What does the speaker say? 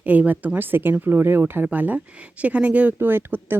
এইবার তোমার সেকেন্ড ফ্লোরে ওঠার পালা, সেখানে গিয়েও একটু ওয়েট করতে।